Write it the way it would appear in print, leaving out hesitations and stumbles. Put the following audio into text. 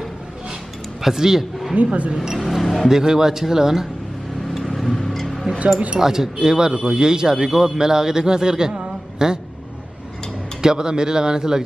फंस रही है? नहीं फंस रही। देखो एक बार अच्छे से लगाना। एक चाबी छोटी। अच्छा एक बार रुको, यही चाबी को अब मैं लगा के देखूँ ऐसे करके? हाँ। हैं, क्या पता मेरे लगाने से लग।